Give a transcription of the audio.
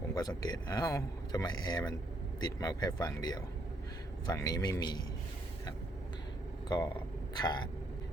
ผมก็สังเกตอ้าวทำไมแอร์มันติดมาแค่ฝั่งเดียว ฝั่งนี้ไม่มีครับ ก็ขาด